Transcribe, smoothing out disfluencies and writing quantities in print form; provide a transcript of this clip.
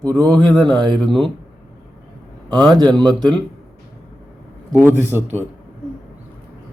പുരോഹിതനായിരുന്നു ആ ജന്മത്തിൽ ബോധിസത്വൻ.